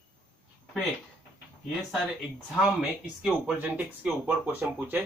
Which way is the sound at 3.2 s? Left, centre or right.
Centre.